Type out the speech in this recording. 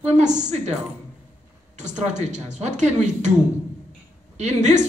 We must sit down to strategize. What can we do in this